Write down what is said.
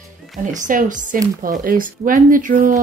And it's so simple, is when they draw